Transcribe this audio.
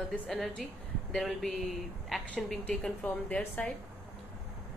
This energy. There will be action being taken from their side.